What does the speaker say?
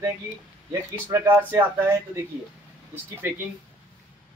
हैं कि यह किस प्रकार से आता है। तो देखिए इसकी पैकिंग।